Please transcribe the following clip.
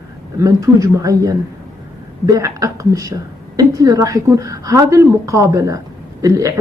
منتوج معين، بيع أقمشة. أنت اللي راح يكون هذه المقابلة.